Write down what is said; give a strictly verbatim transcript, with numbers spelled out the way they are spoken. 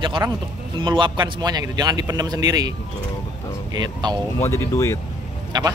Orang untuk meluapkan semuanya gitu, jangan dipendam sendiri. Betul, betul. Gitu. Mau jadi duit. Apa?